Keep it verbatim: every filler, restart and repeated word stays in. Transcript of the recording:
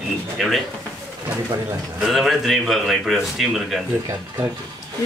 எப்படி கண்டிப்பாக பண்ணிடலாம் சார். பிரதமரே திரும்பி பார்க்கணும், இப்படி ஒரு ஸ்கீம் இருக்கான்னு. கரெக்ட்.